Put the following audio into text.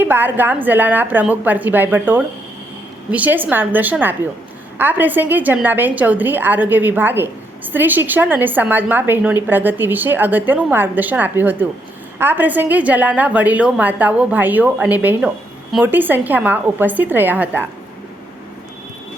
બાર ગામ જલાના પ્રમુખ પરથીભાઈ ભટોળ વિશેષ માર્ગદર્શન આપ્યું. આ પ્રસંગે જમનાબેન ચૌધરી, આરોગ્ય વિભાગે સ્ત્રી શિક્ષણ અને સમાજમાં બહેનોની પ્રગતિ વિશે અગત્યનું માર્ગદર્શન આપ્યું હતું. આ પ્રસંગે જલાના વડીલો, માતાઓ, ભાઈઓ અને બહેનો મોટી સંખ્યામાં ઉપસ્થિત રહ્યા હતા.